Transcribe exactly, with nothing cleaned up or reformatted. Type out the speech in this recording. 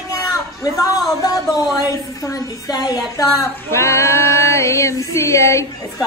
Out with all the boys. It's time to stay at the Y M C A. It's